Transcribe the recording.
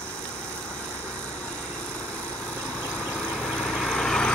(no speech)